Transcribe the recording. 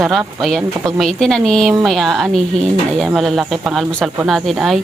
Sarap. Ayan, kapag may itinanim, may aanihin. Ayan, malalaki pang almusal po natin ay.